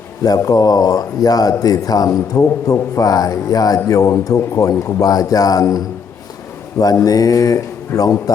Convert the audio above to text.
แล้วก็ญาติธรรมทุกทุกฝ่ายญาติโยมทุกคนครูบาอาจารย์ วันนี้หลวงตา